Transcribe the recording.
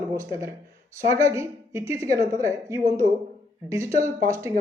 ಅನುಭವಿಸ್ತಾ ಇದ್ದಾರೆ. ಸೊ ಹಾಗಾಗಿ ಇತ್ತೀಚೆಗೆ ಏನಂತಂದರೆ ಈ ಒಂದು ಡಿಜಿಟಲ್ ಫಾಸ್ಟಿಂಗ್.